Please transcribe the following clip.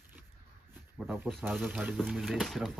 But आपको शारदा साड़ी जो मिल रही है सिर्फ।